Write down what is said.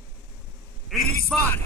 Enemy spotted.